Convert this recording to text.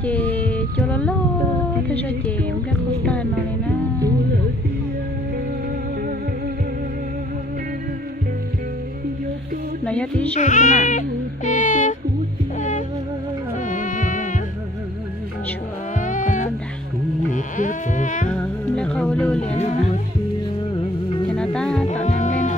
Chị cho nó lo thế sao chị em cái khâu ta nó này nè. Nó giờ tí rồi nè. Chúa có nó đã. Lấy khâu lưu liền nó. Thì nó ta tạo nên lên.